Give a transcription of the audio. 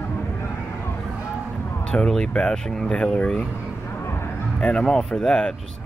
Totally bashing the Hillary. And I'm all for that, just